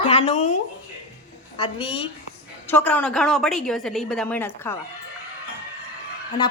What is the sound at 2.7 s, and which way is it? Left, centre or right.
A woman's voice, centre.